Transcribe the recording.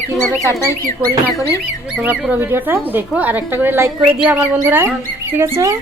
কীভাবে কাটাই, কি করি না করি, তোমরা পুরো ভিডিওটা দেখো আর একটা করে লাইক করে দিও আমার বন্ধুরা, ঠিক আছে?